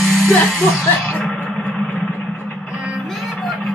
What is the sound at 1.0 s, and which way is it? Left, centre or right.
Vehicle, centre.